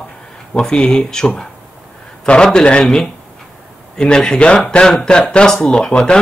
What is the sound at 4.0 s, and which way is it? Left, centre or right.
Speech, centre.